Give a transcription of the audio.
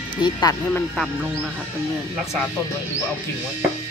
นี่ตัดให้มันต่ำลงนะคะเพื่อน รักษาต้นไว้ดีกว่าเอากิ่งไว้